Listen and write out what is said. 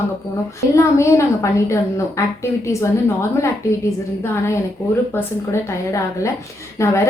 அங்கே போனோம். எல்லாமே நாங்கள் பண்ணிட்டு இருந்தோம். ஆக்டிவிட்டீஸ் வந்து நார்மல் ஆக்டிவிட்டீஸ் இருந்து. ஆனால் எனக்கு 1% கூட டயர்ட் ஆகலை. நான் வேற.